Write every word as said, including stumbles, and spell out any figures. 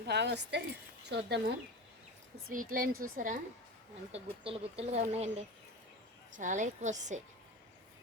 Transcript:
బాగా వస్తే చూద్దాము. స్వీట్ లైమ్ చూసారా ఎంత గుత్తులు గుత్తులుగా ఉన్నాయండి, చాలా ఎక్కువ వస్తాయి.